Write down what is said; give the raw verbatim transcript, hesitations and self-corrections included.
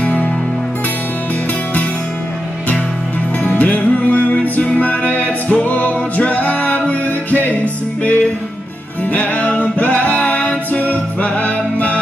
Remember when we took my dad's four-wheel drive with a case of beer, an alibi took five miles.